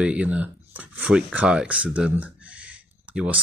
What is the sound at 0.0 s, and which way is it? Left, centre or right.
Speech, centre.